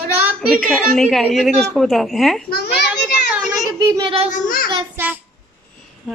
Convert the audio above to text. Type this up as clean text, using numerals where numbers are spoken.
अभी नहीं खाया, ये देखो उसको बता रहे हैं। मम्मा भी मेरा सूट कैसा है।